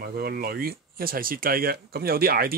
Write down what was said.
埋佢個女一齊設計嘅。咁有啲 idea。